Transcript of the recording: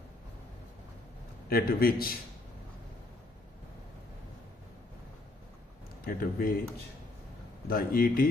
At which the ET